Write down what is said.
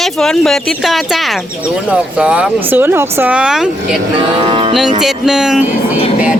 ไอ้ฝนเบอร์ติดต่อจ้า 062 062 71 171 4 8